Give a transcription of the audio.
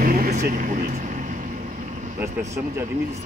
Não precisa de político. Nós precisamos de administração.